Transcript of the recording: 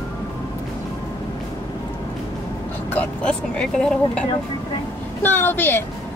Oh, God bless America, they had a whole family. No, that'll be it.